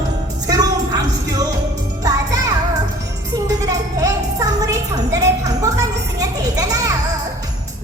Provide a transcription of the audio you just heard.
새로운 방식이요. 맞아요. 친구들한테 선물을 전달할 방법만 있으면 되잖아요.